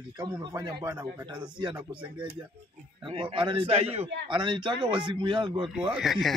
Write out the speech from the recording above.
Kama umefanya mbaya na kukataza, si anakusengenya. Ananitaka wa simu yangu ako wapi?